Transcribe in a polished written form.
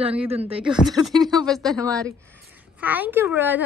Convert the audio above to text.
जान की धुनते के उतरती नहीं बचता हमारी। Thank you brother.